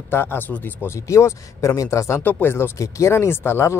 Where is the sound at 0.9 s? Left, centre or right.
Left.